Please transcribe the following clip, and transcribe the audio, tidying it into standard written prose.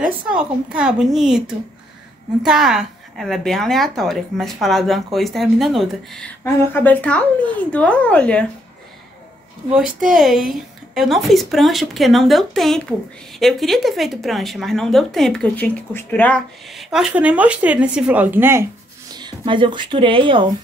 Olha só como tá bonito. Não tá? Ela é bem aleatória. Começa a falar de uma coisa e termina noutra. Mas meu cabelo tá lindo, olha. Gostei. Eu não fiz prancha porque não deu tempo. Eu queria ter feito prancha, mas não deu tempo, porque eu tinha que costurar. Eu acho que eu nem mostrei nesse vlog, né? Mas eu costurei, ó.